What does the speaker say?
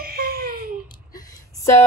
So